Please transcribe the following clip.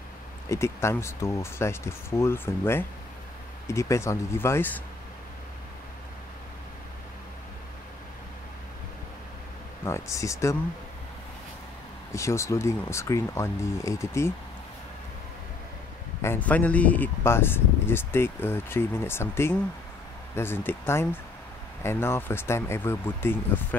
It takes time to flash the full firmware. It depends on the device. Now it's system. It shows loading screen on the A30. And finally it passed. It just take 3 minutes something. Doesn't take time. And now first time ever booting a fresh